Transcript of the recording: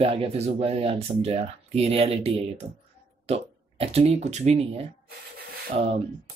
पे आ गया, फेसबुक पे आ गया, यार समझो यार कि रियलिटी है ये तो एक्चुअली कुछ भी नहीं है।